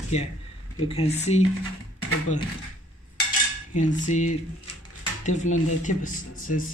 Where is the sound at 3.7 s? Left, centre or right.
Left.